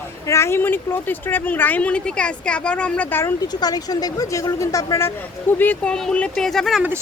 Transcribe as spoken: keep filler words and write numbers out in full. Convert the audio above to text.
Rahimoni cloth store এবং রাহিমণি থেকে আজকে আবারও আমরা দারুণ কিছু কালেকশন দেখবো, যেগুলো কিন্তু আপনারা খুবই কম মূল্যে পেয়ে যাবেন আমাদের।